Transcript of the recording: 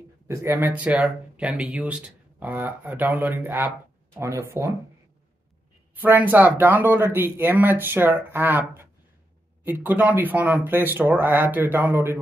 This MHShare can be used downloading the app on your phone. Friends, I've downloaded the MHShare app. It could not be found on Play Store. I had to download it.